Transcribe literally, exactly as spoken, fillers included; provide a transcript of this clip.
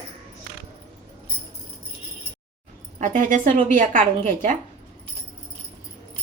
आता ह्याच्या सर्व बिया काढून घ्यायच्या.